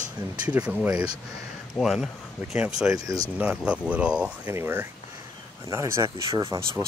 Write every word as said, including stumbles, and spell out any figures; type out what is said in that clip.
In two different ways. One, the campsite is not level at all anywhere. I'm not exactly sure if I'm supposed